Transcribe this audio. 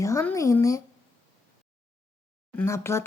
Біганини. На